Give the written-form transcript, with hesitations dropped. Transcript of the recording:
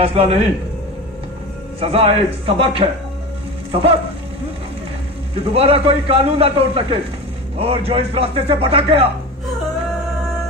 फैसला नहीं, सजा एक सबक है, सबक कि दोबारा कोई कानून ना तोड़ सके। और जो इस रास्ते से भटक गया।